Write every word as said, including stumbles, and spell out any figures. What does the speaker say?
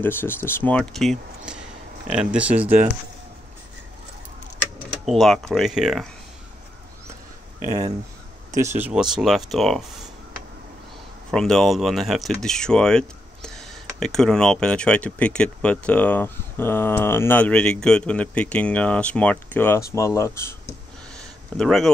This is the smart key, and this is the lock right here, and this is what's left off from the old one. I have to destroy it. I couldn't open. I tried to pick it, but uh, uh, I'm not really good when they're picking uh, smart uh, smart locks. The regular